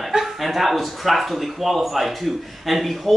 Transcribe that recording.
And that was craftily qualified too. And behold,